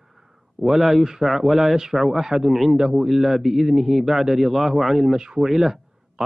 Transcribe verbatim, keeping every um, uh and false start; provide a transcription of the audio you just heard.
ولا يشفع ولا يشفع أحد عنده إلا بإذنه بعد رضاه عن المشفوع له.